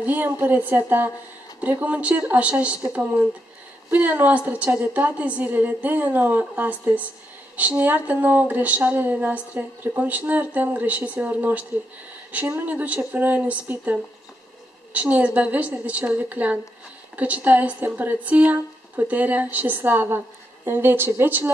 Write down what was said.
Vie împărăția Ta, precum în cer, așa și pe pământ. Pâinea noastră, cea de toate zilele, dă-ne nouă astăzi și ne iartă nouă greșalele noastre, precum și noi iertăm greșiților noștri. Și nu ne duce pe noi în ispită, ci ne izbăvește de cel viclean, căci Ta este împărăția, puterea și slava, în vecii vecilor.